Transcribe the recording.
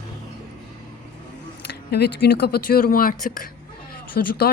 Evet, günü kapatıyorum artık. Çocuklar.